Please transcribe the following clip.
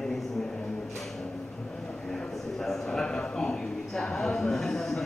లేకపోతే చాలా చాలా టఫ్గా ఉంది. చాలా.